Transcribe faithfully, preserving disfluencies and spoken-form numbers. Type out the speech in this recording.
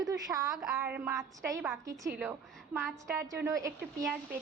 শুধু শাক আর মাছটাই বাকি ছিল। মাছটার জন্য একটু পেঁয়াজ।